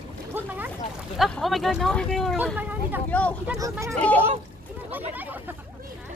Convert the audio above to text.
Hold my hand. Ah, oh my God, no. Hold my hand. Yo, you can hold my hand.